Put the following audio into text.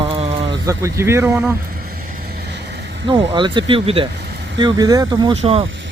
Закультивіровано. Ну, але це півбіди. Півбіди, тому що.